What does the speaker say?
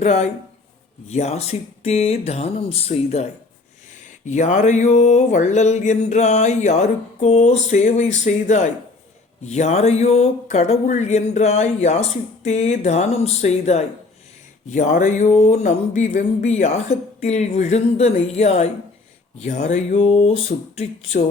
யாசித்தே தானம் செய்தாய். யாரையோ வள்ளல் என்றாய், யாருக்கோ சேவை செய்தாய். யாரையோ கடவுள் என்றாய், யாசித்தே தானம் செய்தாய். யாரையோ நம்பி வெம்பி யாகத்தில் விழுந்த நெய்யாய், யாரையோ சுற்றிச்.